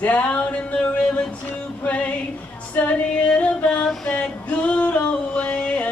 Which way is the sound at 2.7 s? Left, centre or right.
Left.